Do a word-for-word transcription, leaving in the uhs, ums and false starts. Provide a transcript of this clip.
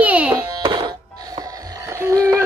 Yeah.